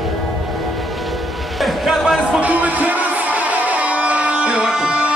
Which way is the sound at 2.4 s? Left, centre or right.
Right.